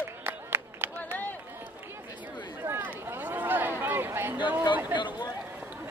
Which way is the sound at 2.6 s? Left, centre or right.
Right.